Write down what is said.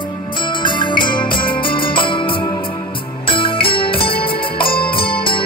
(no speech)